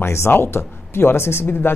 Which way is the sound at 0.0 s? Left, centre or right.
Left.